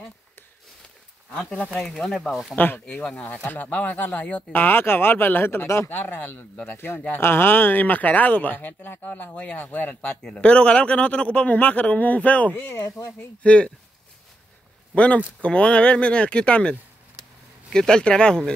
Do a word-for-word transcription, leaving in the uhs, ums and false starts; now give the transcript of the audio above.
Antes las tradiciones, vamos, como ah. iban a sacarlos, vamos a sacar los ayotes. Ah, cabal, va, la gente los daba. Guitarras a la oración ya. Ajá, enmascarado, va. La gente le sacaba las huellas afuera al patio. Lo. Pero galán, que nosotros no ocupamos máscara, como un feo. Sí, eso es, sí. Sí. Bueno, como van a ver, miren, aquí está, miren. Aquí está el trabajo, miren.